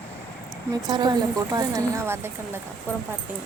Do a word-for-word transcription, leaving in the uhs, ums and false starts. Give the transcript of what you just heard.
Mix கருவேப்பிலை போட்டு நல்லா வதக்கினதுக்கப்புறம் பார்த்தீங்கன்னா.